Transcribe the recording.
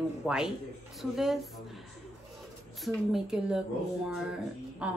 White to this to make it look more